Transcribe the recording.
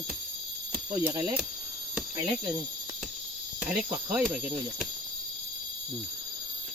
ก็อยากไอ้เล็ก ไอ้เล็กเลยนี่ ไอ้เล็กกว่าเคยไปกันเลย